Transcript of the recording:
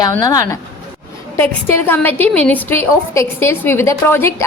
ചെയ്യാവുന്നതാണ്. Textile Committee, Ministry of Textiles വിവിധ project.